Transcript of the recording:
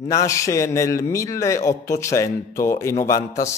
Nasce nel 1896.